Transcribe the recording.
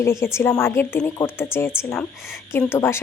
রেখেছিলাম, আগের দিনই করতে চেয়েছিলাম, কিন্তু বাসা।